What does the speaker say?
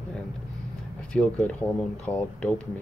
and a feel-good hormone called dopamine.